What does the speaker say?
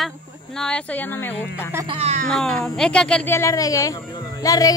No, eso ya no me gusta. No, es que aquel día la regué. La regué.